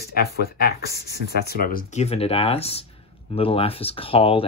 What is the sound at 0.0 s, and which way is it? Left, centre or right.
Speech, left.